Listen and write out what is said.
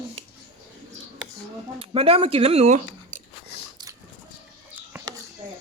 มาได้มากินน้ำหนู